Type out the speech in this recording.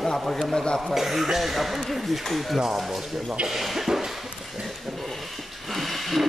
No, perché mi dà l'idea che poi discutere. No, Bosco, no.